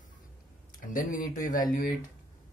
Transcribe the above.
And then we need to evaluate.